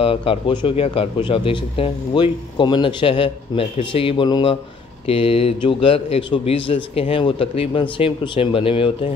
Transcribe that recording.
कारपोश हो गया। कारपोश आप देख सकते हैं, वही कॉमन नक्शा है। मैं फिर से ये बोलूँगा कि जो घर 120 गज़ के हैं वो तकरीबन same to same बने हुए होते हैं।